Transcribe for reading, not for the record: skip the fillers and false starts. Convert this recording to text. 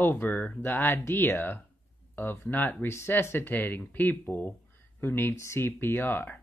Over the idea of not resuscitating people who need CPR.